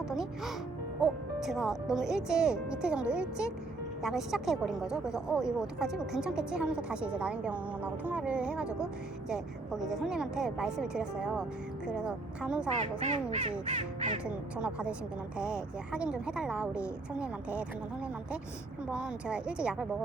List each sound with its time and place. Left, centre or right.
0.1 s speech: centre
13.0 s speech: right
14.3 s speech: centre
18.9 s speech: centre